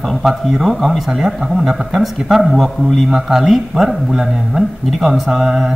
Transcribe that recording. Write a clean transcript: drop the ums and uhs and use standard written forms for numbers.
Level 4 hero, kamu bisa lihat aku mendapatkan sekitar 25 kali per bulan ya teman. Jadi kalau misalnya